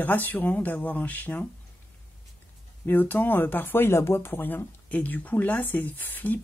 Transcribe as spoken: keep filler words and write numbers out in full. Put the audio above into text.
Rassurant d'avoir un chien, mais autant euh, parfois il aboie pour rien. Et du coup là, c'est flippant.